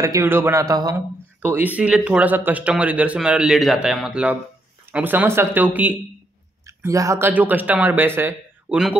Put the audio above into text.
करके वीडियो बनाता हूँ, तो इसीलिए थोड़ा सा कस्टमर इधर से मेरा लेट जाता है। मतलब अब समझ सकते हो कि यहाँ का जो कस्टमर बेस है उनको।